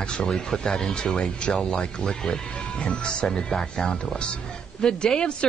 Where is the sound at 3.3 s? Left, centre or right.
Centre.